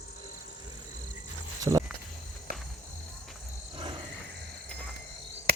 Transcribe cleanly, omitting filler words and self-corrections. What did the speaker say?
चला.